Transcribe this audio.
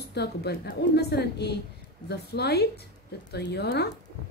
المستقبل. أقول مثلا إيه؟ The flight، الطيارة.